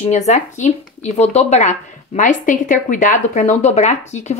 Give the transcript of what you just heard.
Aqui e vou dobrar. Mas tem que ter cuidado pra não dobrar aqui, que